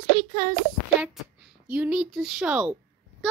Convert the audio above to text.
Because that you need to show.